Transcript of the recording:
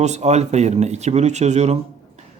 Cos alfa yerine 2 bölü 3 yazıyorum.